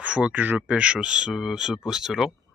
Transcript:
Fois que je pêche ce poste-là.